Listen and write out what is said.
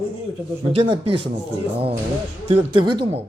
У тебя должно Ну где написано ты? Ты выдумал?